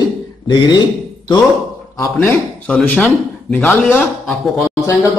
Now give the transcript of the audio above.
Degree. तो आपने solution निकाल लिया, आपको कौन सा एंगल।